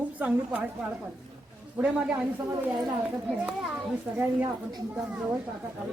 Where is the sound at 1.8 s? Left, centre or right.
Centre.